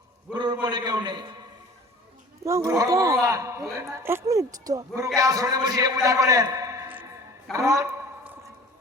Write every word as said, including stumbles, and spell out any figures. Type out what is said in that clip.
গুরুর পরে কেউ নেই। গুরু হলো ভগবান, বলেন না? এক মিনিট তো। গুরুকে আসনে বসিয়ে পূজা করেন, কারণ।